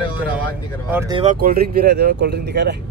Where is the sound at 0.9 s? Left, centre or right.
Centre.